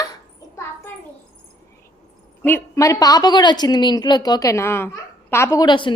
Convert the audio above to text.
మీ మరి పాప కూడా వచ్చింది మీ ఇంట్లోకి, ఓకేనా? పాప కూడా వస్తుంది.